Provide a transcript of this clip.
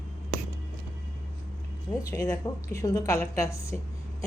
বুঝেছো? এই দেখো কি সুন্দর কালারটা আসছে।